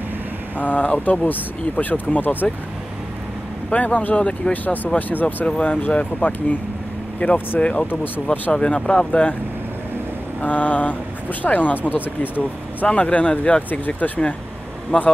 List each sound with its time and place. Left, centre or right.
0.6 s speech: left
3.7 s speech: left
8.5 s speech: centre
10.4 s speech: left
12.8 s speech: left
14.9 s speech: left